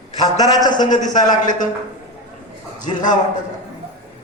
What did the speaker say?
खासदाराच्या संघ दिसायला लागले तर जिल्हा वाटत.